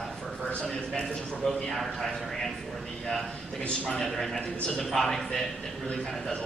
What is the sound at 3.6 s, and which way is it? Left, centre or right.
Speech, left.